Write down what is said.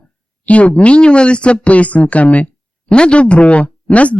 і обмінювалися писанками на добро, на здоров'я.